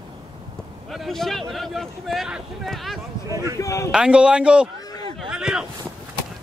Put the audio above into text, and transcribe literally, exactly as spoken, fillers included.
Angle, angle.